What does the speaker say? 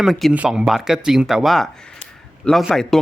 มันกิน2บาทก็จริงแต่ว่า เราใส่ตัว